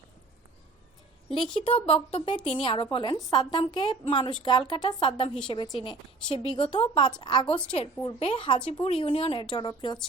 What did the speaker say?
লিখিত বক্তব্যে তিনি আরও বলেন, সাদ্দামকে মানুষ গালকাটা সাদ্দাম হিসেবে চিনে। সে বিগত ৫ আগস্টের পূর্বে হাজীপুর ইউনিয়নের জনপ্রিয়।